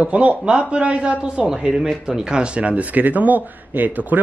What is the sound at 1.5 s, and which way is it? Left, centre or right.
Speech, centre.